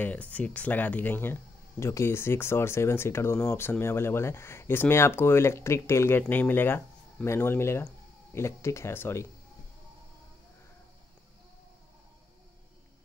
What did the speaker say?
Seats लगा दी गई हैं, जो कि 6 और 7 सीटर दोनों ऑप्शन में अवेलेबल है। इसमें आपको electric tell gate नहीं मिलेगा, मैनुअल मिलेगा, इलेक्ट्रिक है सॉरी।